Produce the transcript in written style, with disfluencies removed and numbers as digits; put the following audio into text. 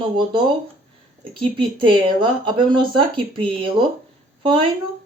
Водою кипітила, аби воно закипіло файно.